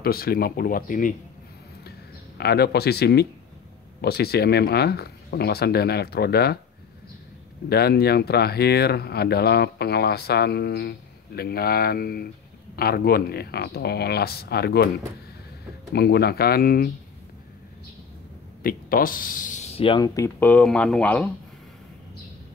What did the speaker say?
150 watt ini. Ada posisi MIG, posisi MMA, pengelasan dengan elektroda, dan yang terakhir adalah pengelasan dengan argon ya, atau las argon menggunakan Tiktos yang tipe manual.